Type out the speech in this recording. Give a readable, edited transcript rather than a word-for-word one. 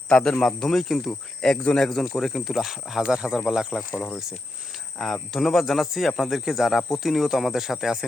তাদের মাধ্যমেই কিন্তু একজন একজন করে কিন্তু হাজার হাজার বা লাখ লাখ ফলোয়ার হয়েছে। ধন্যবাদ জানাচ্ছি আপনাদেরকে যারা প্রতিনিয়ত আমাদের সাথে আছেন।